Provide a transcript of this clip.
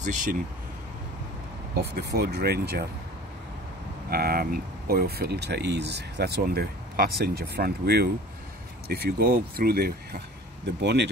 Position of the Ford Ranger oil filter is. That's on the passenger front wheel. If you go through the bonnet.